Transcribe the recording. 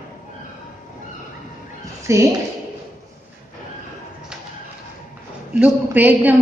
See, look page number.